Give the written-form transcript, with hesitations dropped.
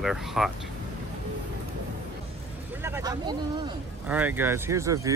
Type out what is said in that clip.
They're hot. All right, guys, here's a view.